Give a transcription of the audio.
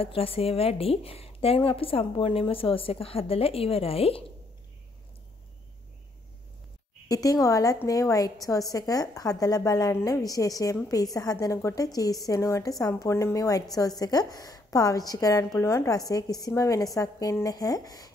රසය වැඩි. දැන් අපි සම්පූර්ණයෙන්ම සෝස් එක හදලා ඉවරයි. ඉතින් ඔයාලත් මේ වයිට් සෝස් එක හදලා බලන්න. විශේෂයෙන්ම පීසා හදනකොට චීස් වෙනුවට සම්පූර්ණයෙන් මේ වයිට් සෝස් එක පාවිච්චි කරන්න පුළුවන්. රසය කිසිම වෙනසක් වෙන්නේ නැහැ.